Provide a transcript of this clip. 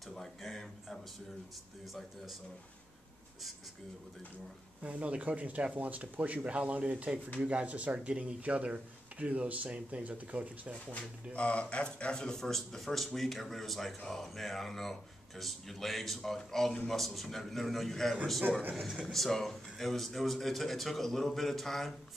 To like game atmosphere and things like that. So it's good what they're doing. I know the coaching staff wants to push you, but how long did it take for you guys to start getting each other to do those same things that the coaching staff wanted to do? After the first week, everybody was like, "Oh man, I don't know," because your legs, all new muscles you never know you had were sore. So it took a little bit of time.